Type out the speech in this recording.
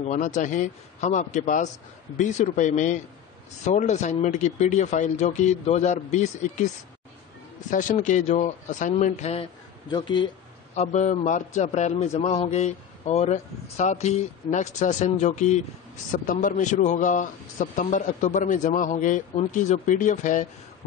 मंगवाना चाहें, हम आपके पास 20 रुपये में सोल्ड असाइनमेंट की PDF file जो कि 2020-21 सेशन के जो असाइनमेंट हैं जो कि अब मार्च अप्रैल में जमा होंगे और साथ ही नेक्स्ट सेशन जो कि सितंबर में शुरू होगा, सितंबर अक्टूबर में जमा होंगे, उनकी जो PDF है।